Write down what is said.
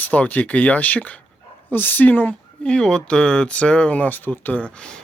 Став тільки ящик з сіном. І от це у нас тут.